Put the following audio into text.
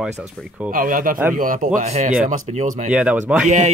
That was pretty cool. Oh, that's yours. I bought that here, so that must have been yours, mate. Yeah, that was mine. Yeah.